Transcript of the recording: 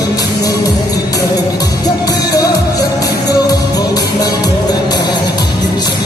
옆으로 옆으로 목만 돌아가.